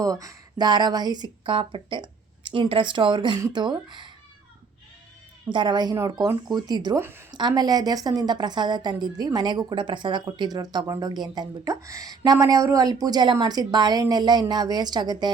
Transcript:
ಧಾರಾವಾಹಿ ಸಿಕ್ಕಾಪಟ್ಟೆ ಇಂಟ್ರೆಸ್ಟು ಅವ್ರಿಗಂತೂ. ಧಾರಾವಾಹಿ ನೋಡ್ಕೊಂಡು ಕೂತಿದ್ರು. ಆಮೇಲೆ ದೇವಸ್ಥಾನದಿಂದ ಪ್ರಸಾದ ತಂದಿದ್ವಿ, ಮನೆಗೂ ಕೂಡ ಪ್ರಸಾದ ಕೊಟ್ಟಿದ್ರು ಅವ್ರು ತೊಗೊಂಡೋಗಿ ಅಂತ ಅಂದ್ಬಿಟ್ಟು. ನಮ್ಮ ಮನೆಯವರು ಅಲ್ಲಿ ಪೂಜೆ ಎಲ್ಲ ಮಾಡಿಸಿದ ಬಾಳೆಹಣ್ಣೆಲ್ಲ ಇನ್ನು ವೇಸ್ಟ್ ಆಗುತ್ತೆ.